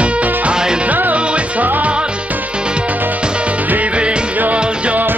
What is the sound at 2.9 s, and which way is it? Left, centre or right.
Music, right.